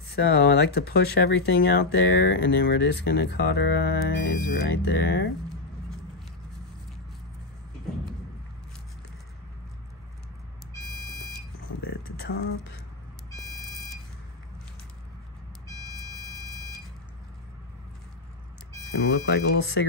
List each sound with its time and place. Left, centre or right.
0.1 s speech: left
12.2 s speech: left
19.2 s speech: left